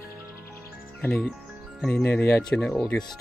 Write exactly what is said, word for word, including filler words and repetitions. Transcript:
Any, any near the edge and it'll just